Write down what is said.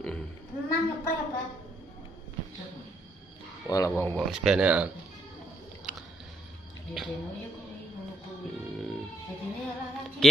Tenan ngeprek apa? Walah wong-wong sebene. Ya dene ya kuwi ngono kuwi. Dadine ora.